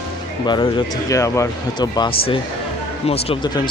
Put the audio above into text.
বারোইরো থেকে আবার হয়তো বাসে, most of the time.